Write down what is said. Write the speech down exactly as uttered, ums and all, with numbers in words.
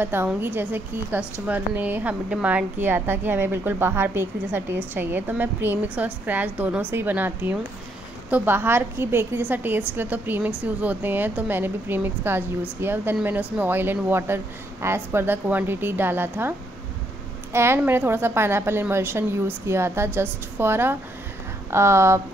बताऊंगी। जैसे कि कस्टमर ने हम डिमांड किया था कि हमें बिल्कुल बाहर बेकरी जैसा टेस्ट चाहिए, तो मैं प्रीमिक्स और स्क्रैच दोनों से ही बनाती हूँ। तो बाहर की बेकरी जैसा टेस्ट के लिए तो प्रीमिक्स यूज़ होते हैं, तो मैंने भी प्रीमिक्स का आज यूज़ किया। Then मैंने उसमें oil and water as per the quantity डाला था एंड मैंने थोड़ा सा pineapple emulsion use किया था just for a.